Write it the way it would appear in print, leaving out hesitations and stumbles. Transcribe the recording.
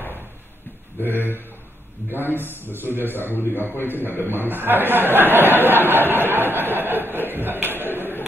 The guns the soldiers are holding are pointing at the man's eyes.